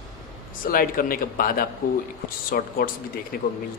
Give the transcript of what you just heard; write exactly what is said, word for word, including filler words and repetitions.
Slide करने के बाद आपको कुछ शॉर्टकट्स भी देखने को मिल।